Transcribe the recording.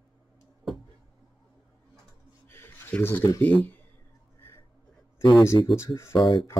So this is going to be theta is equal to 5 pi